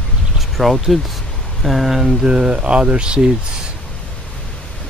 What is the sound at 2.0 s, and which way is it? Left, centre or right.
Speech, right.